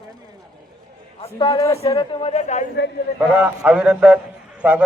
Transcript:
आता आलेल्या शर्यतीमध्ये डावी साईड गेले. बघा, अभिनंदन सागर.